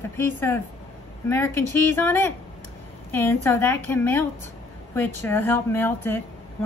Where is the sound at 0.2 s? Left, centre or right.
Centre.